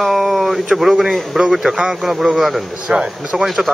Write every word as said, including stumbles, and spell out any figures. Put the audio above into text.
の一応ブログに、ブログっていうか科学のブログがあるんですよ。はい。でそこにちょっと。